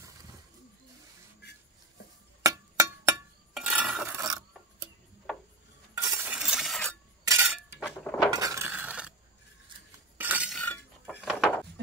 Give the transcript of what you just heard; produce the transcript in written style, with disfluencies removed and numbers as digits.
(no speech)